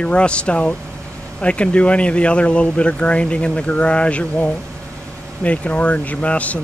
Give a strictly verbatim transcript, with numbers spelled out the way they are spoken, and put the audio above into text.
Rust out. I can do any of the other little bit of grinding in the garage. It won't make an orange mess in